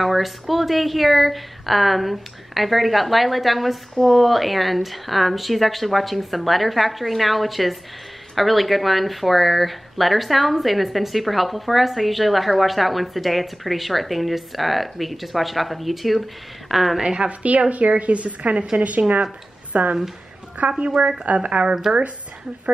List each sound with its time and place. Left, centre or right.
0.0 s speech: centre
17.0 s a woman's voice: right
17.3 s a woman's voice: right
20.8 s a woman's voice: right
21.3 s a woman's voice: right
21.9 s speech: centre